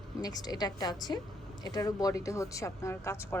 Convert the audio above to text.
Next এটা একটা আছে, এটারও বডিতে হচ্ছে আপনার কাজ করা।